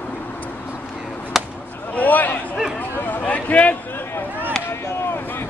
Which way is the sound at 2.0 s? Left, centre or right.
Left.